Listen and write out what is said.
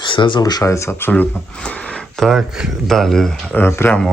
Все залишається абсолютно. Так, далі прямо.